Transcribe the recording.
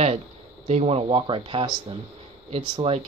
They want to walk right past them. It's like